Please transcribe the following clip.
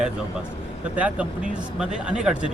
आहेत जवळपास. तर त्या कंपनीजमध्ये अनेक अडचणी.